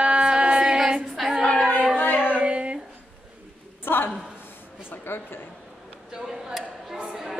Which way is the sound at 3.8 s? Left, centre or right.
Left.